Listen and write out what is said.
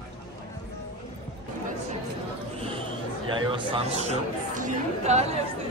Я его сам сшил.